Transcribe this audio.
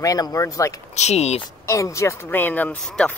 Random words like cheese and just random stuff.